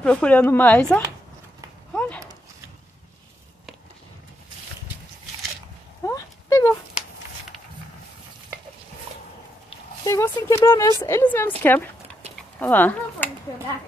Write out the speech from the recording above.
Procurando mais, ó. Olha. Ó, pegou. Pegou sem quebrar mesmo. Eles mesmos quebram. Olha lá.